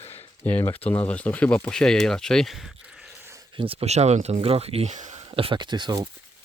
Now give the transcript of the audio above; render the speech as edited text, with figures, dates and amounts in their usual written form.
Nie wiem, jak to nazwać, no chyba posieję raczej. Więc posiałem ten groch i efekty są.